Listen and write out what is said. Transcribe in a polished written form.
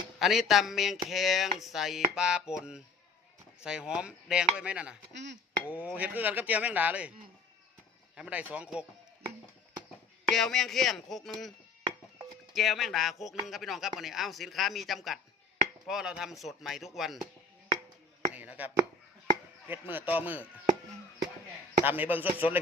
อันนี้ตำแมงแคงใส่ปลาป่น ใส่หอมแดงด้วยไหมนั่นน่ะ โอ้ เฮ็ดคือกันกับแจ่วแมงดาเลย ให้มันได้สองครก แจ่วแมงแคงครกหนึ่ง แจ่วแมงดาครกหนึ่งครับพี่น้องครับ วันนี้ เอา สินค้ามีจำกัด เพราะเราทำสดใหม่ทุกวัน นี่นะครับ เฮ็ดมื้อต่อมื้อ ตำให้เบิ่งสดๆ เลย